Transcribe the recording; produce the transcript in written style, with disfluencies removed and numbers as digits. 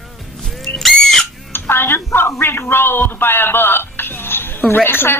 I just got rickrolled by a book. Rick. It says